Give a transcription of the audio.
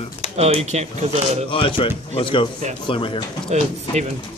Oh, you can't because Oh, that's right. Let's go. Yeah. Flame right here. Haven.